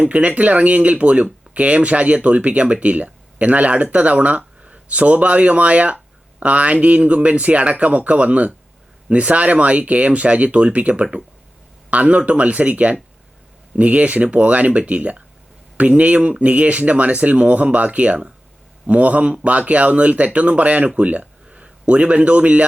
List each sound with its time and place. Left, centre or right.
0.0 s speech: right